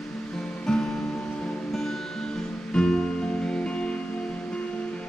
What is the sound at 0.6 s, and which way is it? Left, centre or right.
Music, centre.